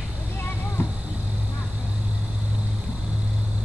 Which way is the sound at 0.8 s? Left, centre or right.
Left.